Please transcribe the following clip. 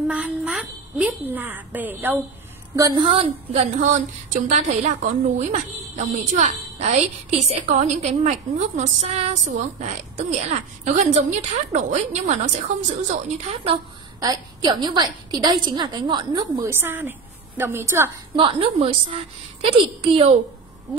Man mác biết là bể đâu. Gần hơn, gần hơn, chúng ta thấy là có núi mà, đồng ý chưa ạ? Đấy, thì sẽ có những cái mạch nước nó xa xuống. Đấy, tức nghĩa là nó gần giống như thác đổ ấy, nhưng mà nó sẽ không dữ dội như thác đâu. Đấy, kiểu như vậy thì đây chính là cái ngọn nước mới xa này. Đồng ý chưa? Ngọn nước mới xa. Thế thì kiều.